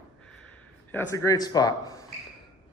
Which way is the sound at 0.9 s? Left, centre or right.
Centre.